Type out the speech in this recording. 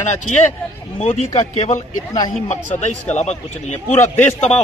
रहना चाहिए। मोदी का केवल इतना ही मकसद है, इसके अलावा कुछ नहीं है। पूरा देश तबाह।